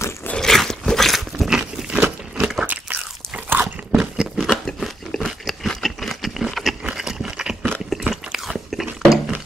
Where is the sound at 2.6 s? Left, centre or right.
Right.